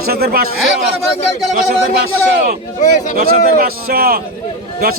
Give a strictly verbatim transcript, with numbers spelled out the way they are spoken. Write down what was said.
হাজার পাঁচশো, দশ হাজার পাঁচশো, দশ হাজার পাঁচশো, দশ।